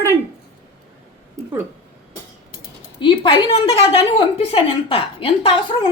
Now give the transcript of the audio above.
చూడండి, ఇప్పుడు ఈ పైన ఉంది కదా అని వంపిస్తాను. ఎంత అవసరం.